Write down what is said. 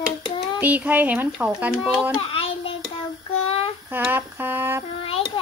ตีไข่ให้มันเข้ากันก่อน ครับ ครับ